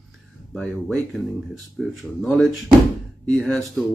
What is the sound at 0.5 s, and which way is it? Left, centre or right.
Speech, centre.